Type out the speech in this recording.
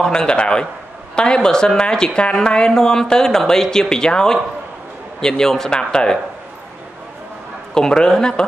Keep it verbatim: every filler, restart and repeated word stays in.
នឹងក៏ដោយ តែបើសិនណាជាការណែនាំទៅដើម្បីជាប្រយោជន៍ ញាតិញោមស្ដាប់ទៅ កុំរើសណា។ បើ